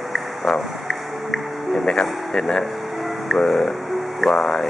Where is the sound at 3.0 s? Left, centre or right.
Centre.